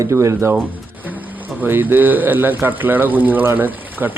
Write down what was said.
വലുതാവും. അപ്പോൾ ഇത് എല്ലാം കട്ട്ളയുടെ കുഞ്ഞുങ്ങളാണ്.